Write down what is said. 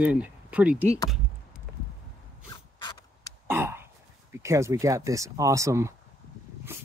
In pretty deep because we got this awesome.